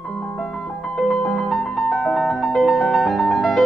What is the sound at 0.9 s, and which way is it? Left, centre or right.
Music, centre.